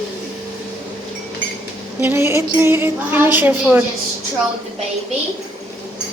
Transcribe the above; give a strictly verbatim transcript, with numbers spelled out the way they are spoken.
You know, you eat na, you eat. Finish your food. Just throw the baby.